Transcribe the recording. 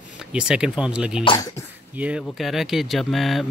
ये second forms लगी हुई हैं। ये वो कह रहा है कि जब मैं